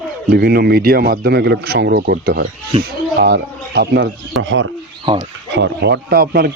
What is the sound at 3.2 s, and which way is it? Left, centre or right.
Speech, right.